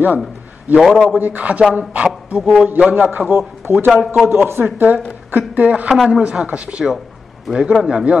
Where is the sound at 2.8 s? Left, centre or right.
Right.